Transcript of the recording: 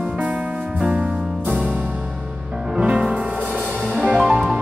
(no speech)